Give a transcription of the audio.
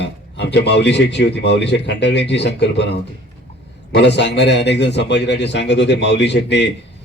आमच्या माऊली शेठची होती, माऊली शेठ खंडागळे यांची संकल्पना होती. मला सांगणारे अनेक जण संभाजीराजे सांगत होते, माऊली शेठने.